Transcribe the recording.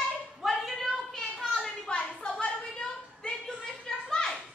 What do you do? Can't call anybody. So what do we do? Then you missed your flight.